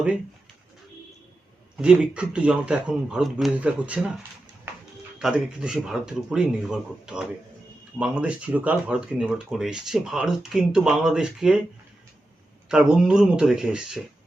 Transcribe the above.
হবে? যে বিক্ষুব্ধ জনতা এখন ভারত বিরোধিতা করছে না, তাদেরকে কিন্তু সে ভারতের উপরেই নির্ভর করতে হবে। বাংলাদেশ চিরকাল ভারতকে নির্ভর করে এসছে। ভারত কিন্তু বাংলাদেশকে তার বন্ধুর মতো রেখে এসছে।